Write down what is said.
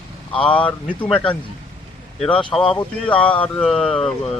আর নিতু ম্যাকাঞ্জি, এরা সভাপতি আর।